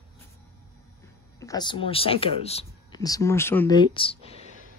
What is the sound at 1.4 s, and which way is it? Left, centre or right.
Speech, centre.